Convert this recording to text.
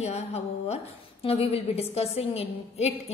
Here, however, we will be discussing it.